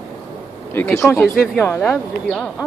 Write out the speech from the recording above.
Mais quand je les ai vus en live, je dis ah.